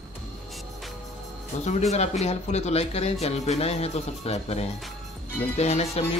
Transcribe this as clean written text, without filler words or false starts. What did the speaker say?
दोस्तों वीडियो अगर आपके लिए हेल्पफुल है तो लाइक करें, चैनल पे नए हैं तो सब्सक्राइब करें। मिलते हैं नेक्स्ट टाइम।